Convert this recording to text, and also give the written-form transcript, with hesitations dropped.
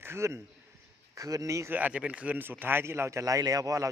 ขึ้น คืนนี้คืออาจจะเป็นคืนสุดท้ายที่เราจะไลฟ์แล้ว เพราะว่าเรา